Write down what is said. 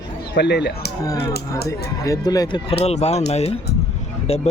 పల్లెలే. అది ఎద్దులు అయితే కుర్రలు బాగున్నాయి. 70.